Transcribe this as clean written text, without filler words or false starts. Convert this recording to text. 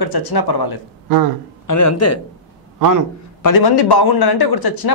ఒకటి చచ్చినా పర్వాలేదు. అది అంతే. అవును, 10 మంది బాగుండాలంటే ఒకటి చచ్చినా.